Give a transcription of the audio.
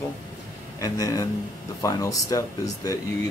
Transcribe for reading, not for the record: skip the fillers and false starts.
And then the final step is that you